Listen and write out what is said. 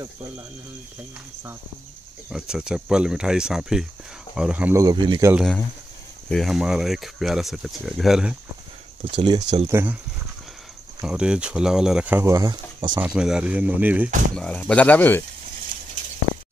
चप्पल लाने हैं, मिठाई साथ में। अच्छा, चप्पल, मिठाई, साफी। और हम लोग अभी निकल रहे हैं। ये हमारा एक प्यारा सा कच्चा घर है, तो चलिए चलते हैं। और ये झोला वाला रखा हुआ है और साथ में जा रही है नोनी भी, सुना रहा है। बाजार जाबे बे?